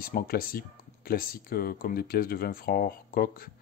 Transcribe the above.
Classiques comme des pièces de 20 francs hors coque.